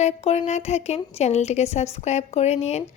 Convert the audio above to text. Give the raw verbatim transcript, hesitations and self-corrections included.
করে না থাকেন, চ্যানেলটিকে সাবস্ক্রাইব করে নিন।